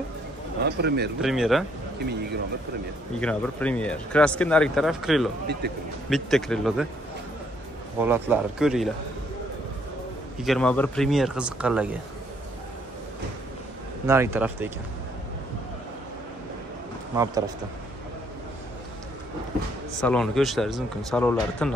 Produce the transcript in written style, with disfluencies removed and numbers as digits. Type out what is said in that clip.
Ha, Premier. Premier, ha? 2021 Premier. 21 Premier. Краска narigi taraf крыло. Bitta крыло. Bitta крыло da. Holatlari ko'ringlar. 21 Premier qiziqqanlarga. Narigi tarafda ekan. Mana bu tarafda. Salonni ko'rishlaringiz mumkin. Salonlari tiniq.